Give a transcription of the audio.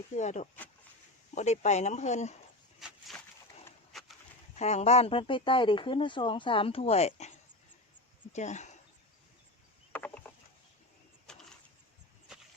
เทื่อดอก บ่ได้ไปนำเพิ่น ข้างบ้านเพิ่นไปไต่ได้คืนละสองสามถ้วย จ้ะ